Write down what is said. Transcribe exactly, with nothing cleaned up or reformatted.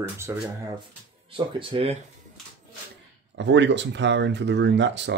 So we're gonna have sockets here. I've already got some power in for the room that side.